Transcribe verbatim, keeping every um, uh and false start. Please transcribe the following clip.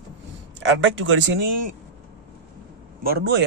Airbag juga di sini baru dua ya.